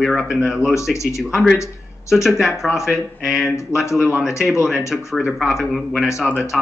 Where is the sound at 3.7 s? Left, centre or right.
Left.